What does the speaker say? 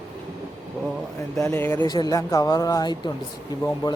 അപ്പോൾ എന്തായാലും ഏകദേശം എല്ലാം കവറായിട്ടുണ്ട്. സ്റ്റിക്കി ബോംബുകൾ.